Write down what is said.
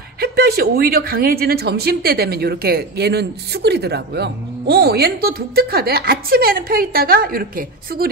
햇볕이 오히려 강해지는 점심때 되면 이렇게 얘는 수그리더라고요. 얘는 또 독특하대. 아침에는 펴 있다가 이렇게.